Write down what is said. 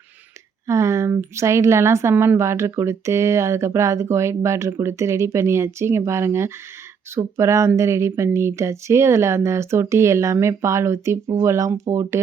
சைட்லலாம் செம்மண் பார்ட்ரு கொடுத்து, அதுக்கப்புறம் அதுக்கு ஒயிட் பார்ட்ரு கொடுத்து ரெடி பண்ணியாச்சு. இங்கே பாருங்கள், சூப்பராக வந்து ரெடி பண்ணிட்டாச்சு. அதில் அந்த சொட்டி எல்லாமே பால் ஊற்றி பூவெல்லாம் போட்டு.